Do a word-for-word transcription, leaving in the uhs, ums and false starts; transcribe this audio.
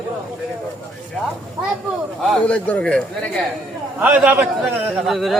এক ধরকে।